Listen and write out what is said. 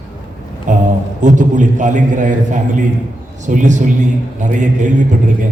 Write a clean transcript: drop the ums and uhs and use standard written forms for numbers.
Uthukuli Kalingarayar family சொல்லி சொல்லி நிறைய கேள்விப்பட்டிருக்கேன்.